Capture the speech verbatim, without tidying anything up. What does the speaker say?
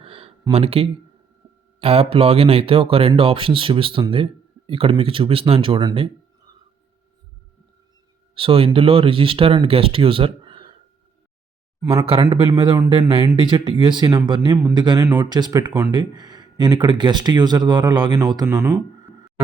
మనకి app login అయితే ఒక రెండు ఆప్షన్స్ చూపిస్తుంది. ఇక్కడ మీకు చూపిస్తున్నాను చూడండి. సో ఇందులో register and guest user. మన కరెంట్ బిల్ మీద ఉండే nine digit USC నెంబర్ని ముందుగానే నోట్ చేసి పెట్టుకోండి. నేను ఇక్కడ గెస్ట్ యూజర్ ద్వారా లాగిన్ అవుతున్నాను.